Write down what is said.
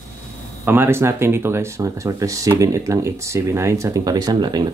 Pamaris natin dito guys, mga kaswertres, 7-8 lang, 8-7-9 sa ating parisan. Wala tayong